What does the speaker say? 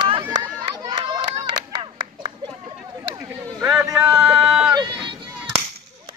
Sedia.